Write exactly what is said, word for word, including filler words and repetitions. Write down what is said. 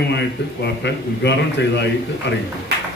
ആയിട്ട് വാക്കാൽ ഉദ്ഘാടനം ചെയ്തതായിട്ട് അറിയിക്കുന്നു.